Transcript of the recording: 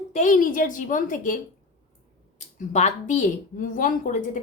নিজের জীবন থেকে বাদ দিয়ে মুভ অন করে যেতে।